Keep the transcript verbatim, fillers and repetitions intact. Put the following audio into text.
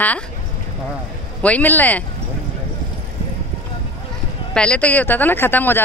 हाँ वही मिल रहे हैं। पहले तो ये होता था ना, ख़त्म हो जाता।